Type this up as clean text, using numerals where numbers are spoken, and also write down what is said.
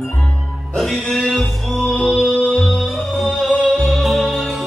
A viver foi.